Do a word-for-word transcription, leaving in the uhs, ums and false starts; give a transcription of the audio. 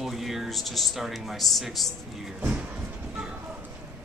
Years, just starting my sixth year here.